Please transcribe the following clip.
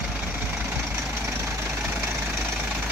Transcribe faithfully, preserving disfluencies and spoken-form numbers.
(no speech)